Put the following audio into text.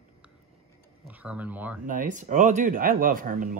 Herman Moore. Nice. Oh, dude, I love Herman Moore.